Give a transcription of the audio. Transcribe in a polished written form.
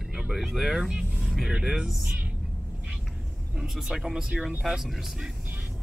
Nobody's there. Here it is. It's just like almost you're in the passenger seat.